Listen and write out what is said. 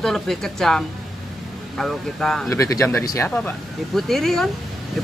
Itu lebih kejam. Kalau kita lebih kejam dari siapa, Pak? Ibu tiri kan?